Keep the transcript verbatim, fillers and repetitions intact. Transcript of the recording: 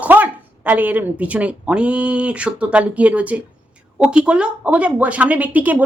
তাহলে এর পিছনে অনেক সত্যতা লুকিয়ে রয়েছে। ও কি করলো? ও বলছে, সামনে ব্যক্তিকে।